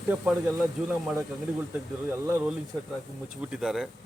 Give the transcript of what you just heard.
ಹೊಟ್ಟೆಪಾಡಿಗೆಲ್ಲ ಜೀವನ ಮಾಡೋಕೆ ಅಂಗಡಿಗಳು ತೆಗ್ದಿರೋ ಎಲ್ಲ ರೋಲಿಂಗ್ ಶಟರ್ ಹಾಕಿ ಮುಚ್ಚಿಬಿಟ್ಟಿದ್ದಾರೆ.